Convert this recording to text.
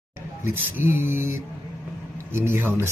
Let's eat! Inihaw na.